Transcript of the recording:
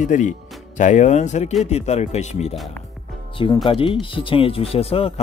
들이 자연스럽게 뒤따를 것입니다. 지금까지 시청해 주셔서.